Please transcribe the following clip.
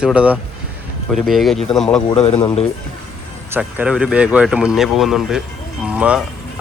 ഇവിടെ ഒരു ബാഗ് കയറ്റിയിട്ട് നമ്മളെ കൂടെ വരുന്നുണ്ട്. ചക്കര ഒരു ബാഗുമായിട്ട് മുന്നേ പോകുന്നുണ്ട്. ഉമ്മ.